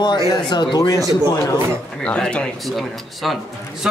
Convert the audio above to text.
Is Dorian 2.0. Dorian 2.0. Son.